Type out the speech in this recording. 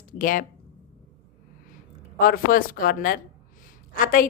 Gap or first corner. आता.